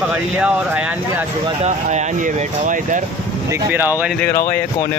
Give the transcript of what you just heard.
पकड़ लिया और अयान भी आ चुका था। अयान ये बैठा हुआ इधर, दिख भी रहा होगा नहीं दिख रहा होगा, ये कोने।